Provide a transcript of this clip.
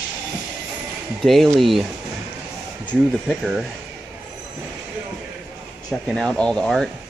Daily Drew the Picker, checking out all the art.